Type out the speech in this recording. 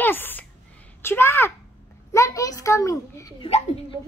Yes! Giraffe! Lion is coming. Run!